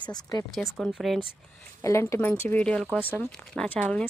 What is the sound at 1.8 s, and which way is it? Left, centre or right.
Speech, left.